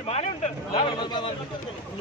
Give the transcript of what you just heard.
മാലയുണ്ട്.